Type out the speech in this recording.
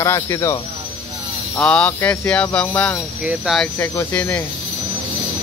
Keras gitu. Oke siap Bang, kita eksekusi nih.